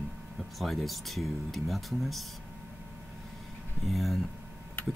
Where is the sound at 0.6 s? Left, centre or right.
Centre.